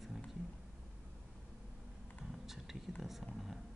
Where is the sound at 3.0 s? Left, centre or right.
Centre.